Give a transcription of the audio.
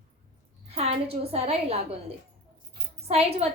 Hand చూసారా, ఇలాగుంది. Size.